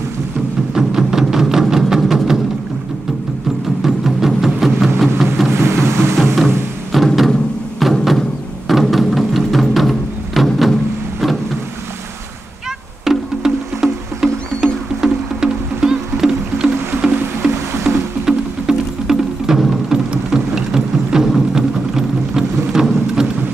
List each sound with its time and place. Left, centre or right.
0.7 s music: centre
3.8 s music: centre
5.0 s a sound: centre
5.5 s music: right
6.3 s music: centre
7.8 s a sound: centre
8.6 s music: centre
13.0 s music: centre